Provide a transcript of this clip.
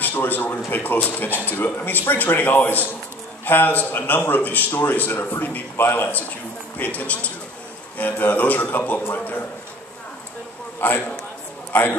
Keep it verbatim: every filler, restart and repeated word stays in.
Stories that we're gonna pay close attention to. I mean, spring training always has a number of these stories that are pretty neat bylines that you pay attention to. And uh, those are a couple of them right there. I, I agree.